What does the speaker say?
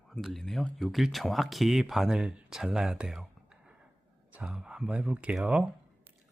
흔들리네요. 여길 정확히 반을 잘라야 돼요. 자, 한번 해볼게요.